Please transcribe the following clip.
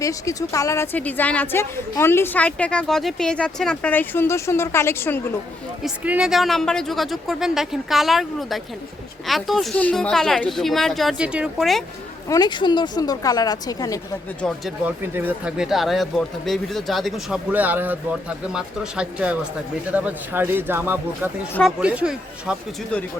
বেশ কিছু কালার আছে, ডিজাইন আছে। অনলি 60 টাকা গজে পেয়ে যাচ্ছেন আপনারা এই সুন্দর সুন্দর কালেকশনগুলো। স্ক্রিনে দেওয়া নাম্বারে যোগাযোগ করবেন। দেখেন কালারগুলো দেখেন, এত সুন্দর কালার, সীমার জর্জেটের উপরে অনেক সুন্দর সুন্দর কালার আছে এখানে। এটা থাকবে জর্জেট বল প্রিন্টের ভিতর থাকবে, এটা 2.5 হাত বড় থাকবে। এই ভিডিওতে যা দেখুন সবগুলো 2.5 হাত বড় থাকবে, মাত্র 60 টাকা গজ থাকবে। এটা আবার শাড়ি, জামা, বোরকা থেকে শুরু করে সবকিছুই। সবকিছুই তৈরি।